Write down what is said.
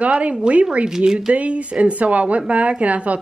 We reviewed these, and so I went back and I thought